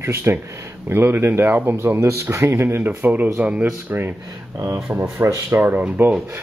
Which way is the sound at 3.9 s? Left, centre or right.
Right.